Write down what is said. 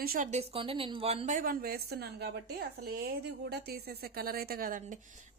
Shot తీసుకోండి. నేను 1 by 1 వేస్తున్నాను కాబట్టి అసలు ఏది కూడా తీసేసే కలర్ అయితే కాదండి.